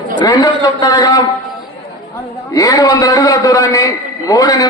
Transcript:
రెండవ రౌండ్ అనగా 700 అడుగుల దూరాన్ని 3.